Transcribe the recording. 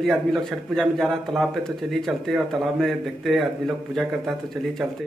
आदमी लोग छठ पूजा में जा रहा है तालाब पे, तो चलिए चलते हैं और तालाब में देखते हैं आदमी लोग पूजा करता है, तो चलिए चलते।